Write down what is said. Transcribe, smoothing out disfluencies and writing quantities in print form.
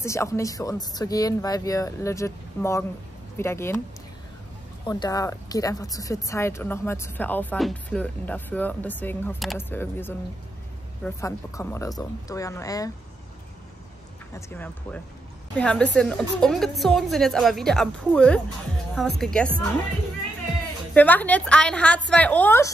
Sich auch nicht für uns zu gehen, weil wir legit morgen wieder gehen. Und da geht einfach zu viel Zeit und nochmal zu viel Aufwand flöten dafür. Und deswegen hoffen wir, dass wir irgendwie so einen Refund bekommen oder so. Doja Noel. Jetzt gehen wir am Pool. Wir haben ein bisschen uns umgezogen, sind jetzt aber wieder am Pool, haben was gegessen. Wir machen jetzt ein H2O.